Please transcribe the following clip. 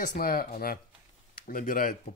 Она набирает